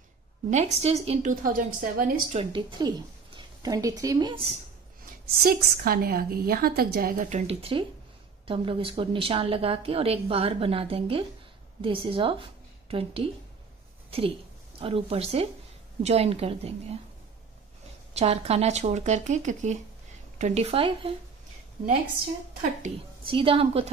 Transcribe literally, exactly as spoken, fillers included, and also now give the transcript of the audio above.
Next is in two thousand seven is twenty three. Twenty three means six खाने आगे यहाँ तक जाएगा ट्वेंटी थ्री। तो हम लोग इसको निशान लगा के और एक बार बना देंगे, this is of twenty three, और ऊपर से ज्वाइन कर देंगे चार खाना छोड़ करके, क्योंकि ट्वेंटी फाइव है। नेक्स्ट है थर्टी, सीधा हमको।